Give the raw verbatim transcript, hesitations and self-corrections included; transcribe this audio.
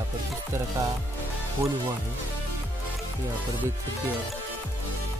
यहाँ पर किस तरह का होल हुआ है, तो यहाँ पर देख सकते हैं आप।